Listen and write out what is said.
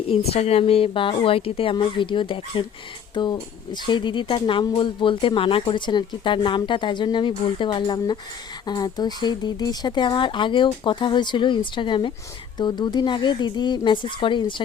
ইনস্টাগ্রামে বা ওয়াইটিতে আমার ভিডিও দেখেন। তো সেই দিদি তার নাম বলতে মানা করেছেন আর কি, তার নামটা, তাই জন্য আমি বলতে পারলাম না। তো সেই দিদির সাথে আমার আগেও কথা হয়েছিল ইনস্টাগ্রামে। তো দুদিন আগে দিদি মেসেজ করে।